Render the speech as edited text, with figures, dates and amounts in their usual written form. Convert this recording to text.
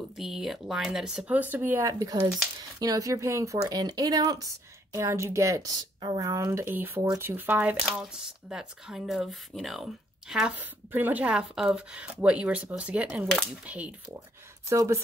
the line that it's supposed to be at, because, you know, if you're paying for an 8 ounce and you get around a 4 to 5 ounce, that's kind of, you know, half, pretty much half of what you were supposed to get and what you paid for. So